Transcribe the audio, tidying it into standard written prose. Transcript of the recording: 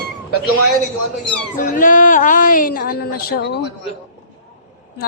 Tatlo nga yan eh, yung ano, yung isa. Wala, ay, naano na siya oh.